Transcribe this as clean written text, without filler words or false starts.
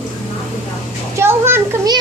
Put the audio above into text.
Johan, come here.